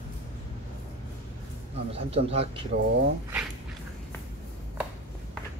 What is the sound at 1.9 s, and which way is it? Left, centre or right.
Speech, centre.